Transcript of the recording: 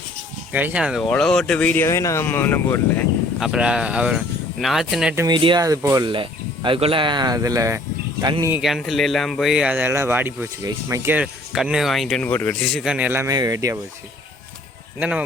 Guys, அந்த உழவு ஓட்டு வீடியோவே நம்ம ஒன்றும் போடல. அப்புறம் அவர் நாற்று நட்டு வீடியோ அது போடல. அதுக்குள்ளே அதில் தண்ணி கிணத்துல எல்லாம் போய் அதெல்லாம் வாடி போச்சு கைஸ். மக்கிய கன்று வாங்கிட்டு வந்து போட்டுக்கிட்டு சிசு கன்று எல்லாமே வெட்டியாக போச்சு. இந்த நம்ம.